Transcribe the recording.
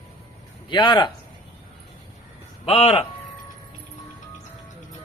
11, 12।